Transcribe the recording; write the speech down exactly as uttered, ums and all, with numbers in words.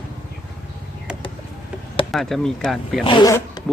อาจจะมีการเปลี่ยน